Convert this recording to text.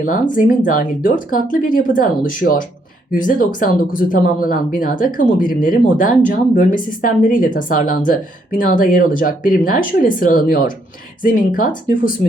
Yayılan zemin dahil 4 katlı bir yapıdan oluşuyor. %99'u tamamlanan binada kamu birimleri modern cam bölme sistemleriyle tasarlandı. Binada yer alacak birimler şöyle sıralanıyor. Zemin kat nüfus